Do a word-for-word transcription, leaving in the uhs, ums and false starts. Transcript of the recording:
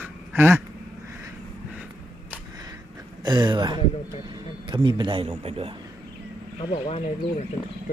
ฮะ เออว่ะ บันไดลงไป เขามีบันไดลงไปด้วย เขาบอกว่าในรูปเนี่ยเป็น